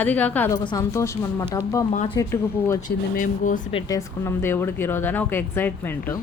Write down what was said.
అది కాక అదొక సంతోషం అనమాట. అబ్బా మా చెట్టుకు పువ్వు వచ్చింది, మేము కోసి పెట్టేసుకున్నాం దేవుడికి ఈరోజు అని ఒక ఎగ్జైట్మెంట్.